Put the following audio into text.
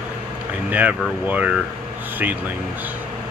I never water seedlings.